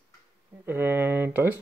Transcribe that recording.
Da ist.